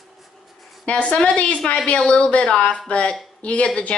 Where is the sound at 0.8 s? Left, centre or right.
Left.